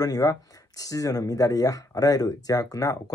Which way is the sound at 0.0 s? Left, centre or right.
Left.